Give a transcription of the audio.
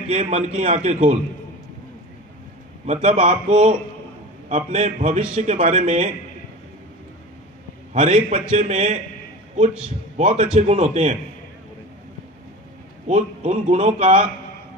कि मन की आंखें खोल, मतलब आपको अपने भविष्य के बारे में, हर एक बच्चे में कुछ बहुत अच्छे गुण होते हैं, उन गुणों का।